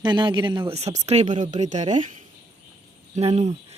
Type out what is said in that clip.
ನನಗೆ ನನ್ನ ಸಬ್ಸ್ಕ್ರೈಬರ್ ಒಬ್ಬರು ಇದ್ದಾರೆ. ನಾನು.